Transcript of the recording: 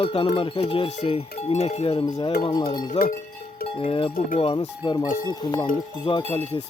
Danimarka Jersey ineklerimize, hayvanlarımıza bu boğanın spermasını kullandık. Buzağı kalitesi.